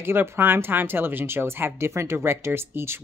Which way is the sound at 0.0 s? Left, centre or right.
Right.